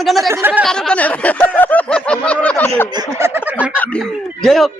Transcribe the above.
খানের, একজন কয় শাহরুখ খানের। যাই হোক।